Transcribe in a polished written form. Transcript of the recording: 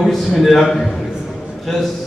მოვისმინე აქ დღეს.